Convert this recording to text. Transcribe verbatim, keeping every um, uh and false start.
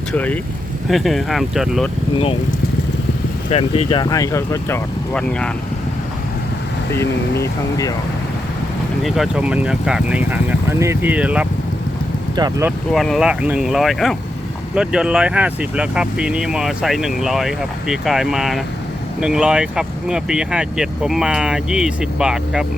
เฉย ห้ามจอดรถงง แทนที่จะให้เขาก็จอดวันงาน ปีหนึ่งมีครั้งเดียว อันนี้ก็ชมบรรยากาศในงานครับ อันนี้ที่รับจอดรถวันละหนึ่งร้อยเอ้า รถยนต์ร้อยห้าสิบแล้วครับ ปีนี้มอเตอร์ไซค์หนึ่งร้อยครับ ปีกายมานะหนึ่งร้อยครับ เมื่อปีห้าเจ็ดผมมายี่สิบบาทครับ